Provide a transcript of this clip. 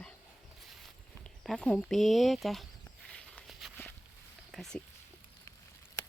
ผักหอมเปรย์จ้ะ ก็สิ